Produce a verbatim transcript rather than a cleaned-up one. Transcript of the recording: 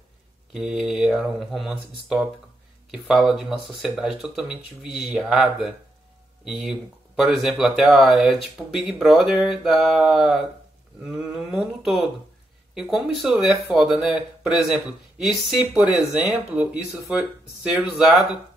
Que era um romance distópico que fala de uma sociedade totalmente vigiada e, por exemplo, até a, é tipo Big Brother da no mundo todo. E como isso é foda, né? Por exemplo, e se, por exemplo, isso for ser usado